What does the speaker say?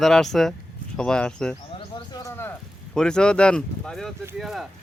আসছে, সবাই আসছে। পরিচয় দেন।